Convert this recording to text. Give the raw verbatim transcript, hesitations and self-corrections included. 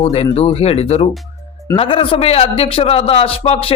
ಎಂದು ಹೇಳಿದರು. ನಗರಸಭೆಯ ಅಧ್ಯಕ್ಷರಾದ ಅಶ್ಫಾಕ್.